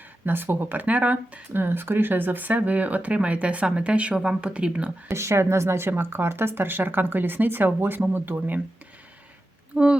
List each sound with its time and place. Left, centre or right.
0.3 s speech: right
0.9 s speech: right
1.5 s speech: right
5.0 s a woman's voice: right
9.7 s speech: centre